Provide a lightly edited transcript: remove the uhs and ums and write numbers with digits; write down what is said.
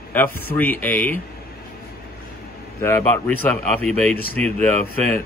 F3A that I bought recently off eBay. Just needed to